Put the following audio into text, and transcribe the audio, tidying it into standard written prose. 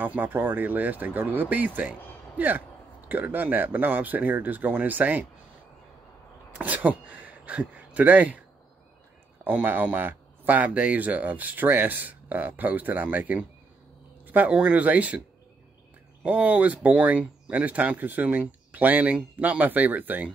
Off my priority list and go to the B thing. Yeah, could have done that, but no, I'm sitting here just going insane. So today, on my 5 days of stress post that I'm making, it's about organization. Oh, it's boring and it's time consuming. Planning, not my favorite thing.